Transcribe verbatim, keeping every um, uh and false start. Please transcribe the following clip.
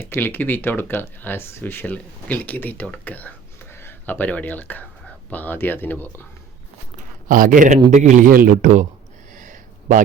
കിളിക്ക് തീറ്റ കൊടുക്കുക, as usual കിളിക്ക് തീറ്റ കൊടുക്കുക, ആ പരിപാടികളൊക്കെ. അപ്പോൾ ആദ്യം അതിന് പോകും. ആകെ രണ്ട് കിളിയേ ഉള്ളൂ കേട്ടോ.